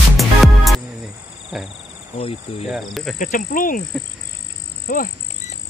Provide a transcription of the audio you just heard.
Ini nih. Oh itu ya. Kecemplung. Wah.